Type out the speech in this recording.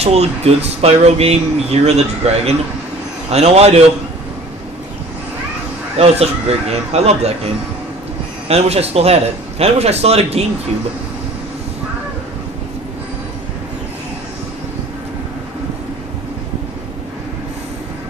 Actual good Spyro game, Year of the Dragon? I know I do. That was such a great game. I love that game. Kinda wish I still had it. Kinda wish I still had a GameCube.